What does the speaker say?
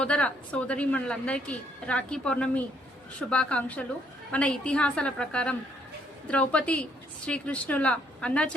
సోదర సోదరీమణులందరికీ రాఖీ పౌర్ణమి శుభాకాంక్షలు. మన ఇతిహాసాల ప్రకారం ద్రౌపది శ్రీకృష్ణుల అన్న.